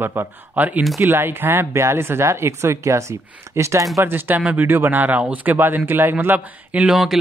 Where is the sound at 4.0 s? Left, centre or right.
Right.